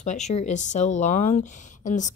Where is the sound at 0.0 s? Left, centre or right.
Left.